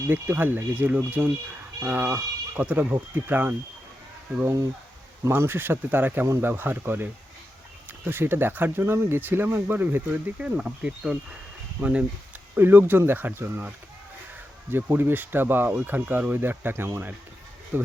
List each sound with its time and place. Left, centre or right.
0.1 s speech: right
4.4 s speech: right
5.3 s speech: right
10.3 s speech: centre
12.5 s speech: right